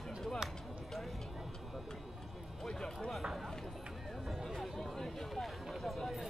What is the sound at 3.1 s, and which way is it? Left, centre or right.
Speech, centre.